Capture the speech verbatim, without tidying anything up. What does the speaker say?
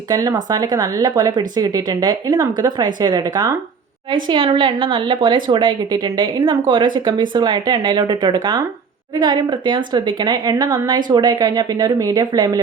ചിക്കനിൽ മസാലയൊക്കെ നല്ല പോലെ പിടിച്ച് കിട്ടിയിട്ടുണ്ട്. ഇനി നമുക്കിത് ഫ്രൈ ചെയ്തെടുക്കാം. ഫ്രൈ ചെയ്യാനുള്ള എണ്ണ നല്ല പോലെ ചൂടായി കിട്ടിയിട്ടുണ്ട്. ഇനി നമുക്ക് ഓരോ ചിക്കൻ പീസുകളായിട്ട് എണ്ണയിലോട്ട് ഇട്ട് കൊടുക്കാം. ഒരു കാര്യം പ്രത്യേകം ശ്രദ്ധിക്കണേ, എണ്ണ നന്നായി ചൂടായി കഴിഞ്ഞാൽ പിന്നെ ഒരു മീഡിയം ഫ്ലെയിമിൽ.